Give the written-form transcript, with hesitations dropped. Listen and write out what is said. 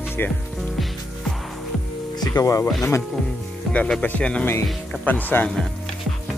Siya. Kasi kawawa naman kung lalabas siya na may kapansanan.